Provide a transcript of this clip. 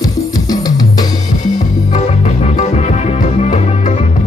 (no speech)